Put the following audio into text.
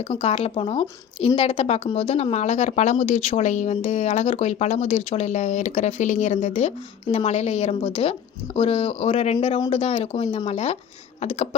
வரைக்கும் காரில் போனோம். இந்த இடத்த பார்க்கும்போது நம்ம அழகர் பழமுதிர்ச்சோலை வந்து அழகர் கோயில் பழமுதிர்ச்சோலையில் இருக்கிற ஃபீலிங் இருந்தது. இந்த மலையில் ஏறும்போது ஒரு ஒரு 2 ரவுண்டு தான் இருக்கும் இந்த மலை. அதுக்கப்புறம்.